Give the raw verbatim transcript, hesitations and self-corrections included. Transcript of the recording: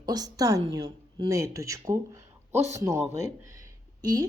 Останню ниточку основи і.